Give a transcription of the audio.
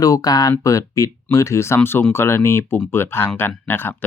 ดูการเปิดปิดมือถือซัมซุงกรณีปุ่มเปิดพังกันนะครับ